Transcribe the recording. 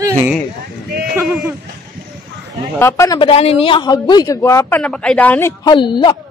Papa na ba dani niya? Hagoy kagwapa na ba kay dani? Hala.